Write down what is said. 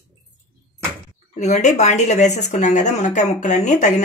ఇదిగోండి బాండీలో వేసేసుకున్నాం కదా మునక్కాయ ముక్కలన్నీ. తగిన